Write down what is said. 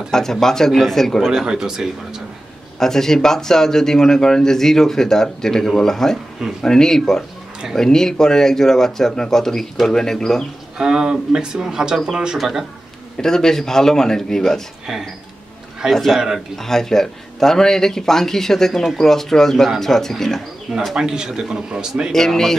আচ্ছা, বাচ্চাগুলো সেল করে পরে হয়তো সেল করা যাবে। আচ্ছা, সেই বাচ্চা যদি মনে করেন যে জিরো ফেদার যেটাকে বলা হয়, মানে নীলপর, ওই নীল পরের এক জোড়া বাচ্চা আপনার কত বিক্রি করবেন এগুলো? ম্যাক্সিমাম 1000-1500 টাকা। এটা তো বেশ ভালো মানের গিরিবাজ। হ্যাঁ হ্যাঁ, হাই ফ্লায়ার আর কি। High flyer. তার মানে এটা কি পাখির সাথে কোনো ক্রস ট্রস বা কিছু আছে কিনা? না, পাখির সাথে কোনো ক্রস নেই। এমনি।